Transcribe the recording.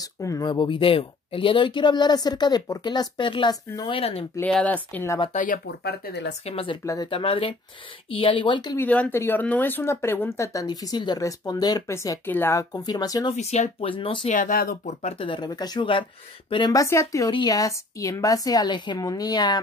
Un nuevo video. El día de hoy quiero hablar acerca de por qué las perlas no eran empleadas en la batalla por parte de las gemas del planeta madre. Y al igual que el video anterior, no es una pregunta tan difícil de responder, pese a que la confirmación oficial pues no se ha dado por parte de Rebecca Sugar, pero en base a teorías y en base a la hegemonía